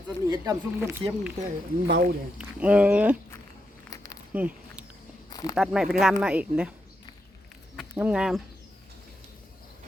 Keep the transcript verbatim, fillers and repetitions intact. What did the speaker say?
ตอนนี้เห็ดดำซุ่มดำเสียมแต่มันเบาเนี่ย เออ อืม ตัดไม้เป็นลำมาอีกเด้อ งามๆ